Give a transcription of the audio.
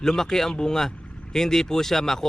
Lumaki ang bunga. Hindi po siya.